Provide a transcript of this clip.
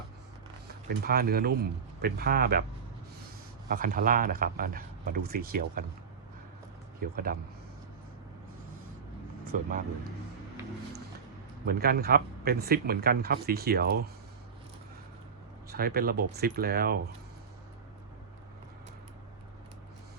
เป็นผ้าเนื้อนุ่ม เป็นผ้าแบบ Alcantara นะครับมาดูสีเขียวกัน เขียวกับดำสวยมากเลย เหมือนกันครับ เป็นซิปเหมือนกันครับ สีเขียว ใช้เป็นระบบซิปแล้ว